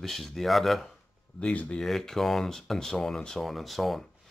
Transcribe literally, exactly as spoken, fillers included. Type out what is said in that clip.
This is the adder, these are the acorns, and so on and so on and so on.